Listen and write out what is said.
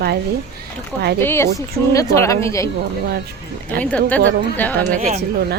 বাইরে প্রচুর গরম, কি বলবো আর, এত গরম হাঁটা যাচ্ছিল না।